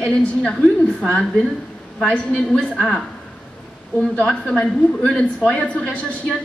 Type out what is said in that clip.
LNG nach Rügen gefahren bin, war ich in den USA, um dort für mein Buch Öl ins Feuer zu recherchieren.